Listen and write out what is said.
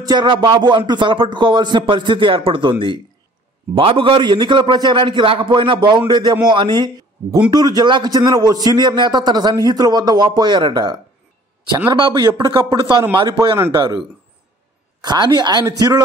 వచ్చారా బాబు అంటూ తలపట్టుకోవాల్సిన పరిస్థితి ఏర్పడుతోంది. బాబుగారు ఎన్నికల ప్రచారానికి రాకపోయినా బాగుండేదేమో అని గుంటూరు జిల్లాకు చెందిన ఓ సీనియర్ నేత తన సన్నిహితుల వద్ద వాపోయారట. చంద్రబాబు ఎప్పటికప్పుడు తాను మారిపోయానంటారు. కానీ ఆయన తీరులో